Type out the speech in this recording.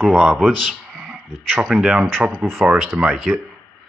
Hardwoods. They're chopping down tropical forest to make it.